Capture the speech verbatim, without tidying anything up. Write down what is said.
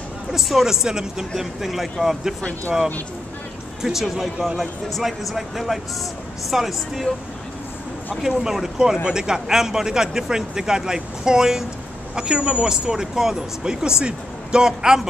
But the store that sell them, them, them thing like uh, different um, pictures, like uh, like it's like it's like they're like solid steel. I can't remember what they call it, but they got amber, they got different, they got like coined. I can't remember what store they call those, but you could see dark amber.